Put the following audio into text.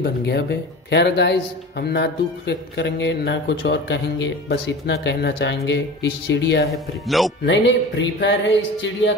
बन गया बे। खैर गाइस, हम ना दुख व्यक्त करेंगे ना कुछ और कहेंगे, बस इतना कहना चाहेंगे, इस चिड़िया है नहीं, फ्री फायर है इस चिड़िया।